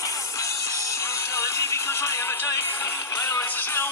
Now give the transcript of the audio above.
Brutality becomes my appetite. Violence is now.